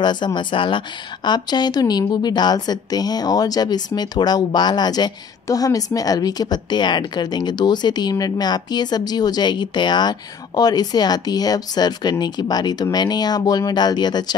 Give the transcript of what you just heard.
थोड़ा सा मसाला, आप चाहें तो नींबू भी डाल सकते हैं। और जब इसमें थोड़ा उबाल आ जाए तो हम इसमें अरबी के पत्ते ऐड कर देंगे। 2 से 3 मिनट में आपकी ये सब्ज़ी हो जाएगी तैयार। और इसे आती है अब सर्व करने की बारी। तो मैंने यहाँ बोल में डाल दिया था।